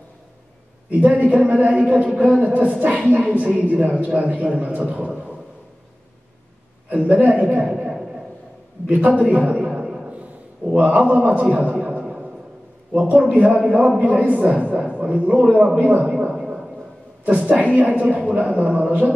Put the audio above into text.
لذلك الملائكة كانت تستحيي من سيدنا عثمان حينما تدخل. الملائكة بقدرها وعظمتها وقربها من رب العزة ومن نور ربنا تستحيي أن تدخل أمام رجل.